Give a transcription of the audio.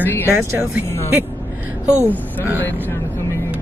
That's Chelsea. No. Who? Some lady trying to come in here.